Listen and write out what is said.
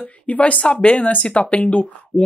e vai saber, né, se está tendo